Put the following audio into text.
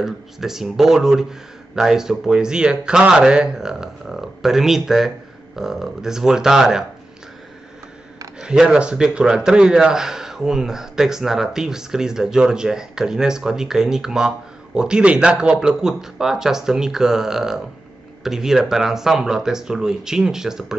De simboluri, da, este o poezie care permite dezvoltarea. Iar la subiectul al treilea, un text narativ scris de George Călinescu, adică Enigma Otilei. Dacă v-a plăcut această mică privire pe ansamblu a testului 5, această